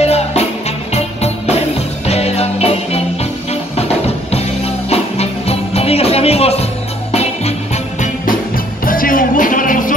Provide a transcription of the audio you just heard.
Amigas y amigos, ha sido un gusto para nosotros.